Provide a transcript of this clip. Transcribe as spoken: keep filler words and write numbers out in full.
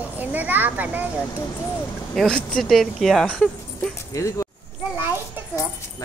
என்னதான் பண்ண யோசிச்சிட்டே இருக்கும். யோசிச்சுட்டே இருக்கியா? எதுக்கு? இந்த லைட்டுக்கு.